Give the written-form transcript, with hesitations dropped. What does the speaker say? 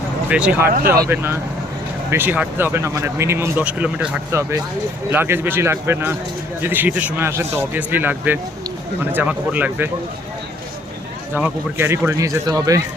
বেশি হাঁটতে হবে না, বেশি হাঁটতে হবে না, মানে মিনিমাম 10 কিলোমিটার হাঁটতে হবে। লাগেজ বেশি লাগবে না। যদি শীতের সময় আসেন তো অবভিয়াসলি লাগবে, মানে জামা কাপড় লাগবে, জামা কাপড় ক্যারি করে নিয়ে যেতে হবে।